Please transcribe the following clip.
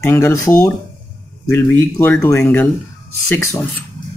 Angle 4 will be equal to angle 6 also.